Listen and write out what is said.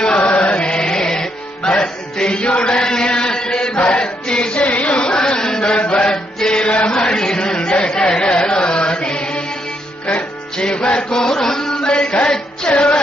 பக்தியுடன் பக்தி செய்யும் அன்பர் பத்திரமணிந்த கழலோனே. கச்சிவர் குறும்பை கச்சவர்.